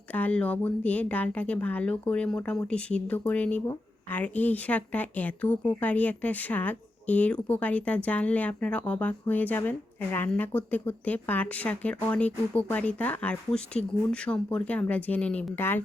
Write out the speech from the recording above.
আর লবণ দিয়ে ডালটাকে ভালো করে মোটামুটি সিদ্ধ করে নিব। আর এই শাকটা এত উপকারী একটা শাক, এর উপকারিতা জানলে আপনারা অবাক হয়ে যাবেন। রান্না করতে করতে পাট শাকের অনেক উপকারিতা আর পুষ্টি গুণ সম্পর্কে আমরা জেনে নিব। ডাল।